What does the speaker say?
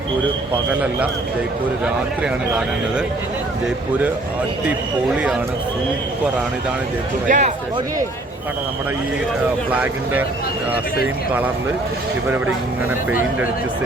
ജയ്പൂർ പകലല്ല, ജയ്പൂർ രാത്രിയാണ് കാണേണ്ടത്. ജയ്പൂർ അടിപൊളിയാണ്, സൂപ്പറാണ്. ഇതാണ് ജയ്പൂർ റെയിൽവേ സ്റ്റേഷൻ. കാരണം നമ്മുടെ ഈ ഫ്ലാഗിന്റെ സെയിം കളറിൽ ഇവരിവിടെ ഇങ്ങനെ പെയിന്റ് അടിച്ച്.